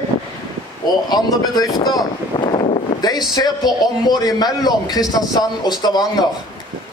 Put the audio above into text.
Og andre bedrifter, de ser på området imellom Kristiansand og Stavanger.